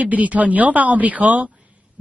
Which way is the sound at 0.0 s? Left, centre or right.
Right.